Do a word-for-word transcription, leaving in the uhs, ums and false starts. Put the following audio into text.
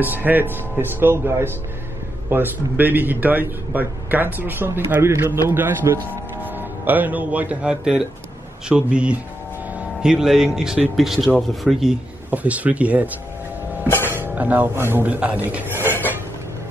His head, his skull, guys, was maybe he died by cancer or something. I really don't know, guys, but I don't know why the heck that should be here laying X-ray pictures of the freaky, of his freaky head. And now I'm going to the attic.